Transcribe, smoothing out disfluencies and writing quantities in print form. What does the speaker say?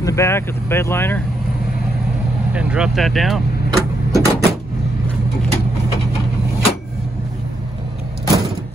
In the back of the bed liner and drop that down.